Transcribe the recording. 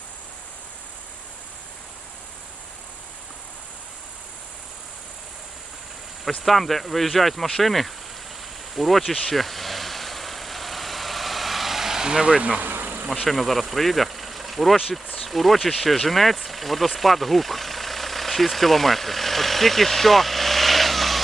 Ось там, де виїжджають машини, урочище не видно. Машина зараз проїде. Урочище Женець, водоспад Гук. 6 кілометрів. От тільки що.